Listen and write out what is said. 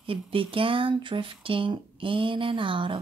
He began drifting in and out of